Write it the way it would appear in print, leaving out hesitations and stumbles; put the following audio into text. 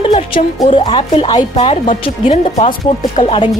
லட்சம், ஒரு apple iPad மற்றும் 2 பாஸ்போர்ட்டுகள் அடங்கிய.